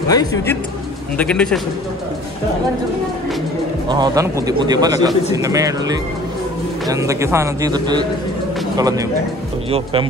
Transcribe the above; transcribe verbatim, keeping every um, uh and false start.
ശിവജിത്ത്, എന്തൊക്കെയുണ്ട് വിശേഷം? ആ അതാണ് പുതിയ പുതിയ പലക. പിന്നെ മേളില് എന്തൊക്കെ സാധനം ചെയ്തിട്ട് കളഞ്ഞു. അയ്യോ.